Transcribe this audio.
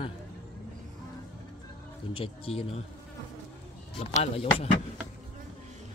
Mình chơi chi nó là ba là dấu sao.